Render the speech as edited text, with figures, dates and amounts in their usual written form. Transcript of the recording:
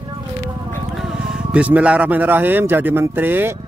Bismillahirrahmanirrahim. Jadi menteri.